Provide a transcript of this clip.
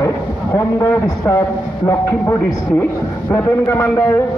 Home Guard Staff, Lakhimpur District, Platoon Commander.